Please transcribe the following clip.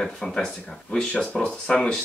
Это фантастика. Вы сейчас просто самые